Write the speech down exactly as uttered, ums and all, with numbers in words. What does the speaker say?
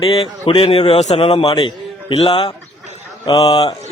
ಕುಡಿಯೋ ನೀರು ವ್ಯವಸ್ಥೆನ ಮಾಡಿ. ಇಲ್ಲ. ಆ,